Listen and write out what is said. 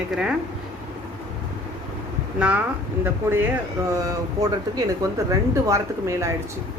நினைக்கிறேன். நான் இந்த கூடையை போடுறதுக்கு எனக்கு வந்து 2 வாரத்துக்கு மேலே ஆயிடுச்சு.